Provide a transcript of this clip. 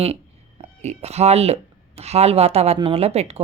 Hall వాతావరణంలో పెట్టుకో.